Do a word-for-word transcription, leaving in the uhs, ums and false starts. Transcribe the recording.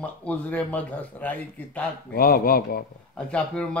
उज़्र मदहसराई की ताक में। वाह वाह वाह। अच्छा, फिर।